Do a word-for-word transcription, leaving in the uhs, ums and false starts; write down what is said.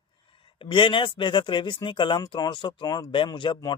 BNS બે હજાર ત્રેવીસની કલમ ત્રણસો ત્રણ બે મુજબ.